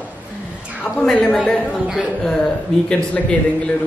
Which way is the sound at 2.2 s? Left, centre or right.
Centre.